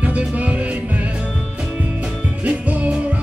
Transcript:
Nothing but a man. Before.